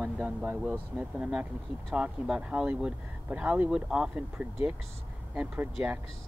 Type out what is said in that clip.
One done by Will Smith, and I'm not going to keep talking about Hollywood, but Hollywood often predicts and projects.